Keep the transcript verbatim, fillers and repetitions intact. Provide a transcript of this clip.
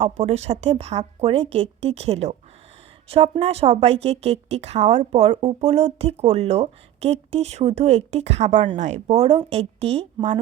অপরের সাথে ভাগ করে কেকটি খেলো। স্বপ্না সবাইকে কেকটি খাওয়ার পর উপলব্ধি করলো, কেকটি শুধু একটি খাবার নয়, বরং একটি মানুষ।